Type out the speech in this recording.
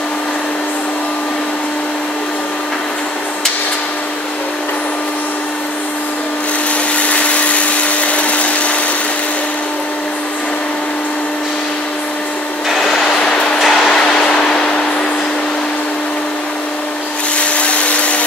(no speech)